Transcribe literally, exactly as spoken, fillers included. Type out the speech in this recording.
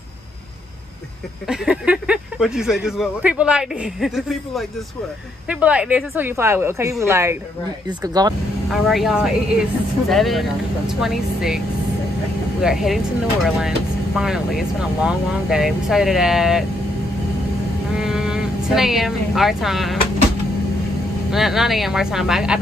What'd you say? Just what? what? People like this. Just people like this what? People like this. This is who you fly with. Okay, you be like, right. Just go. All right, y'all. It is seven twenty-six. We are heading to New Orleans. Finally, it's been a long, long day. We started at um, ten A M our time. nine A M our time. But I, I've